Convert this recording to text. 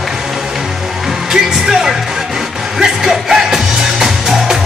Kickstart. Let's go. Hey!